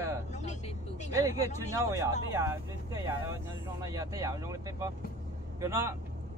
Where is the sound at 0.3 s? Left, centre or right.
Left.